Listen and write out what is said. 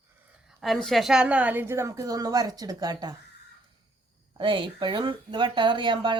അതിനുശേഷം ആ 4 ഇഞ്ച് നമുക്കിതൊന്ന് വരച്ചെടുക്കാം കേട്ടോ. അതെ, ഇപ്പോഴും ഇത് വെട്ടാൻ അറിയാൻ പാടില്ല.